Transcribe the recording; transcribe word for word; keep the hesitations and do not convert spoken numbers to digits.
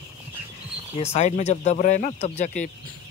ये साइड में जब दब रहा है ना तब जाके।